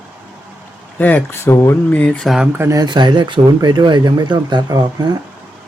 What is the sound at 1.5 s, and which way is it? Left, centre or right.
Speech, left.